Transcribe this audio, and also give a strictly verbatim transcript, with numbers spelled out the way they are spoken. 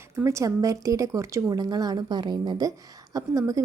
നമ്മൾ ചെമ്പരത്തിയുടെ കുറച്ച് ഗുണങ്ങളാണ് പറയുന്നത്. അപ്പം നമുക്ക്.